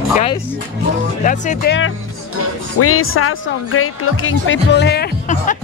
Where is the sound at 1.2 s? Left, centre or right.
Centre.